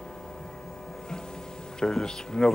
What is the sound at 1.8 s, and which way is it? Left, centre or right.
Speech, centre.